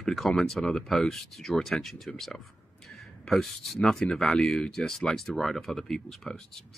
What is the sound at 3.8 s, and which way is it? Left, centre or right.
Speech, centre.